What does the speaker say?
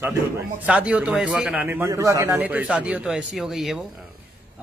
शादी हो तो ऐसी, मंटुआ के नानी तो शादी हो तो ऐसी हो गई है वो।